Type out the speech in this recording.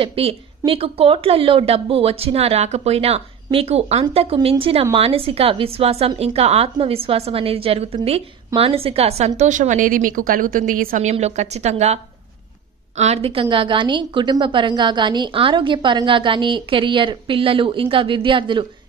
చెప్పి మీకు కోట్లల్లో డబ్బు వచ్చినా రాకపోయినా మీకు అంతకు మించిన మానసిక విశ్వాసం ఇంకా ఆత్మవిశ్వాసం అనేది జరుగుతుంది. మానసిక సంతోషం అనేది మీకు కలుగుతుంది ఈ సమయంలో ఖచ్చితంగా. ఆర్థికంగా కానీ, కుటుంబ పరంగా కానీ, ఆరోగ్యపరంగా కానీ, కెరియర్, పిల్లలు ఇంకా విద్యార్థులు.